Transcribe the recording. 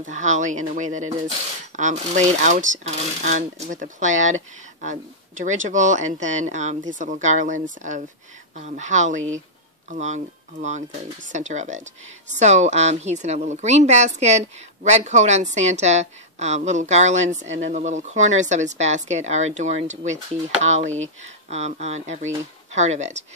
The holly and the way that it is laid out on with the plaid dirigible, and then these little garlands of holly along the center of it. So he's in a little green basket, red coat on Santa, little garlands, and then the little corners of his basket are adorned with the holly on every part of it.